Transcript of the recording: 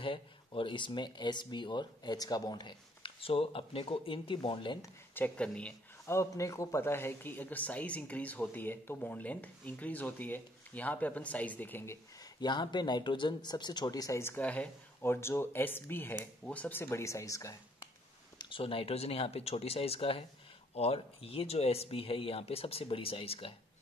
है और इसमें SB और H का बॉन्ड है। सो अपने को इनकी bond length check करनी है। अब अपने को पता है कि अगर साइज इंक्रीज होती है तो bond length increase होती है। यहाँ पे अपन साइज देखेंगे, यहाँ पे नाइट्रोजन सबसे छोटी साइज का है और जो SB है वो सबसे बड़ी साइज का है। सो नाइट्रोजन यहाँ पे छोटी साइज का है और ये जो SB है यहाँ पे सबसे बड़ी साइज का है।